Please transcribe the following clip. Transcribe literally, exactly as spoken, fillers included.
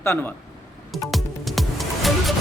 دھنواد۔